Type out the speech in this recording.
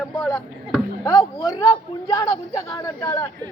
போல ஒரு குஞ்சான குஞ்ச காணட்டால.